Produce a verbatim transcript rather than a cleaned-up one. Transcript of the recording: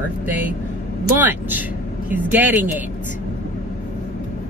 Birthday lunch. He's getting it.